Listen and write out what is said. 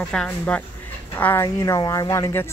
Fountain, but you know, I want to get